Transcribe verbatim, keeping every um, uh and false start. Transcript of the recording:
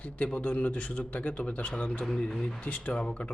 চাকরিতে পদোন্নতির সুযোগ থাকে, তবে তা সাধারণত নির্দিষ্ট অবকাঠামো।